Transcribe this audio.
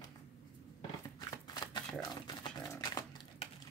Chill, chill.